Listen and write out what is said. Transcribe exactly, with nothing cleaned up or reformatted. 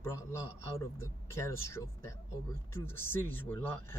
Brought Lot out of the catastrophe that overthrew the cities where Lot had.